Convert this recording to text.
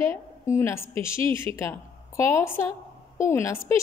Una specifica cosa, una specifica.